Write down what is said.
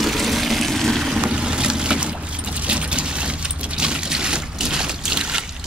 (no speech)